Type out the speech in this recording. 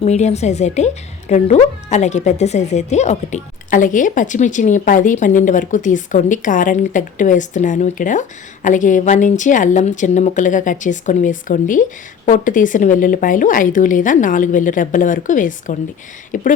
Medium size అయితే 2, అలాగే పెద్ద సైజ్ అయితే 1. అలాగే పచ్చిమిర్చిని 10-12 వరకు తీసుకోండి, కారానికి తగ్గట్టు వేస్తున్నాను ఇక్కడ. అలాగే 1 ఇంచి అల్లం చిన్న ముక్కలుగా కట్ చేసుకొని వేసుకోండి. పొట్టు తీసిన వెల్లుల్లిపాయలు 5 లేదా 4 వెల్లుల్లి రెబ్బల వరకు వేసుకోండి. ఇప్పుడు